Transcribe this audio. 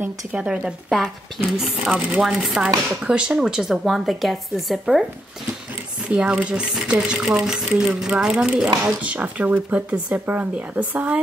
Together the back piece of one side of the cushion, which is the one that gets the zipper. See how we just stitch closely right on the edge after we put the zipper on the other side.